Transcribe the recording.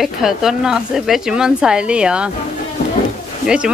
Bé khởi tuần nó sẽ bé chỉ mình xài đi à. Bé chỉ.